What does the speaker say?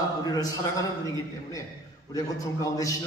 우리를 사랑하는 분이기 때문에 우리의 고통 가운데.